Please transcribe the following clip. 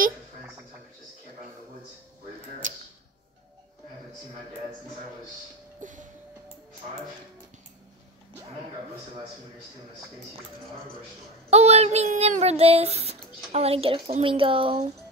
Oh, I remember this. I want to get a flamingo.